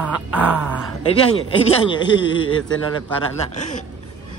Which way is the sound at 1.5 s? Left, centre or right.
Centre.